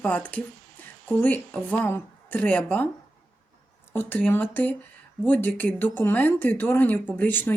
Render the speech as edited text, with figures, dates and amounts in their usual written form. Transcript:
Випадків, коли вам треба отримати будь-який документ від органів публічної.